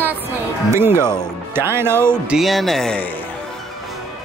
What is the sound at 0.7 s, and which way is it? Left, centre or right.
Speech, right.